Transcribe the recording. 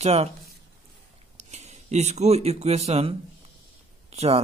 4, इसको इक्वेशन 4।